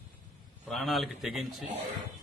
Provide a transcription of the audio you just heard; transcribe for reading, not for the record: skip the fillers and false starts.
ప్రాణాలకి తెగించి.